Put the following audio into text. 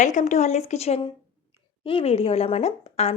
Welcome to Halli's kitchen. ఈ వీడియోలో మనం